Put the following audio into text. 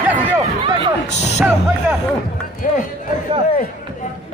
Ya salió. Ahí está. Ahí está.